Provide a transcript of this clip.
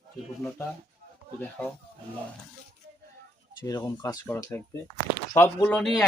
ওড়নাটা দেখাও, আল্লাহ, সেরকম কাজ করা থাকবে সবগুলো নিয়ে।